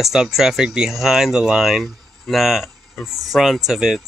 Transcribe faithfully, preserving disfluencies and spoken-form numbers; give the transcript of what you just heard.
Stop traffic behind the line, not in front of it.